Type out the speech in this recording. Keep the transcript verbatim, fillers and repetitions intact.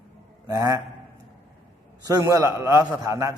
นะฮะ ซึ่งเมื่อละสถานะ